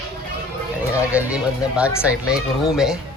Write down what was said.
आणि ह्या गल्लीमधनं बॅक साईडला एक रूम आहे.